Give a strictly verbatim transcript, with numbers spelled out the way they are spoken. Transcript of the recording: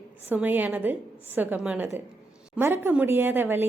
சுமையானது சுகமானது. மறக்க முடியாத வலி.